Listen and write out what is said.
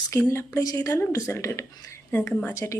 സ്കിന്നിൽ അപ്ലൈ ചെയ്താലും റിസൾട്ട് കിട്ടും. നിങ്ങൾക്ക് മാച്ച ടീ.